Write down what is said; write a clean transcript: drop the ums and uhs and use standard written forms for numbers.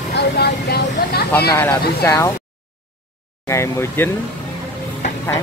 Hôm nay là thứ sáu, ngày 19 tháng.